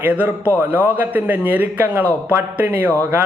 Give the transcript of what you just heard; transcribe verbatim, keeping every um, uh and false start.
എതിർപ്പോ ലോകത്തിന്റെ ഞെരുക്കങ്ങളോ പട്ടിണിയോ.